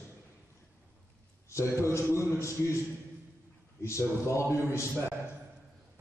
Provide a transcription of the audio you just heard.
Said, Coach Boone, excuse me. He said, with all due respect,